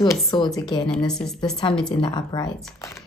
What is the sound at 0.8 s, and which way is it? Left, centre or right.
Speech, centre.